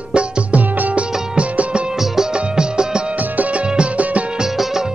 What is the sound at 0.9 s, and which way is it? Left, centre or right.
Music, right.